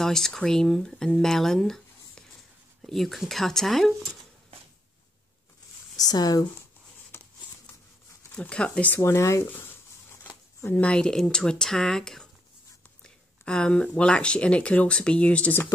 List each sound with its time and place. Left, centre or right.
0.0 s speech: centre
5.9 s speech: left
8.4 s speech: centre
9.0 s speech: left
10.7 s speech: centre